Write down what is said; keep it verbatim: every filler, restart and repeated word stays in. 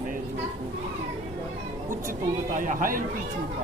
है जो उच्च तुंगता या हाई एल्टीट्यूड।